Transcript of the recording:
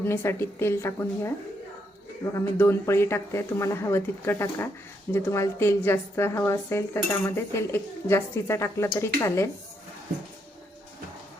फोडणीसाठी तेल टाकून घ्या. बघा, मी 2 पळी टाकते, तुम्हाला हवं तितकं टाका. म्हणजे तुम्हाला तेल जास्त हवं असेल तर त्यामध्ये तेल एक जास्तीचं टाकलं तरी चालेल.